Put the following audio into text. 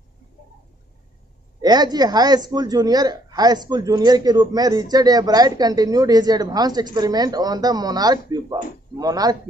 As a high school junior के रूप में Richard Ebright continued his advanced experiment on the monarch pupa. Monarch.